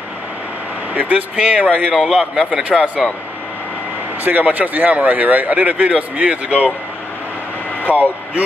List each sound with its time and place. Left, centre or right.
0.9 s speech: right
3.0 s speech: centre
4.2 s speech: right
7.9 s speech: right